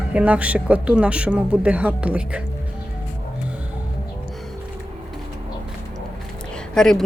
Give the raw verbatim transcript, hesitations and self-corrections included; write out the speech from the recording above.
Інакше коту нашому буде гаплик. Риб.